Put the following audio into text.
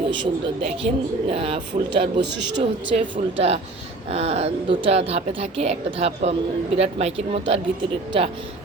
সুন্দর দেখেন। ফুলটার বৈশিষ্ট্য হচ্ছে ফুলটা দুটা ধাপে থাকে, একটা ধাপ বিরাট মাইকের মতো আর ভিতরেরটা।